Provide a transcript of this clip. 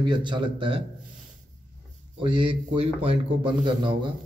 भी अच्छा लगता है। और ये कोई भी पॉइंट को बंद करना होगा।